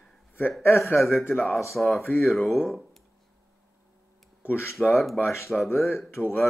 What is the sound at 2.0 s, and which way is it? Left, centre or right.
Speech, left.